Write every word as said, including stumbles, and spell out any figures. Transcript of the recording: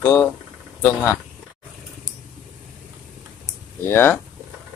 ke tengah. Ya.